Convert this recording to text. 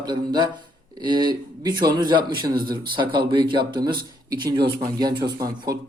Kitaplarında birçoğunuz yapmışsınızdır. Sakal bıyık yaptığımız 2. Osman, Genç Osman.